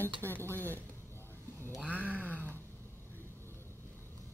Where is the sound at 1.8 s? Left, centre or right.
Left.